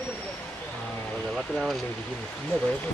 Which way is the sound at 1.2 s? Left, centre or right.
Centre.